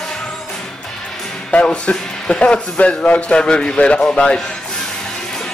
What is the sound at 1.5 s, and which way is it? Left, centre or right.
A man's voice, left.